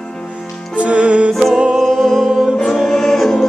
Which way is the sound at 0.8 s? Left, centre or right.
Right.